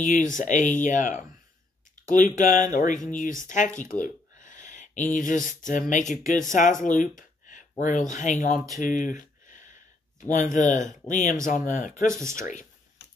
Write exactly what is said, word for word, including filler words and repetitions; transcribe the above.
Use a uh, glue gun, or you can use tacky glue. And you just uh, make a good size loop where it'll hang on to one of the limbs on the Christmas tree.